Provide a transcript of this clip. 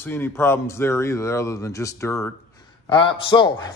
See any problems there either, other than just dirt. So.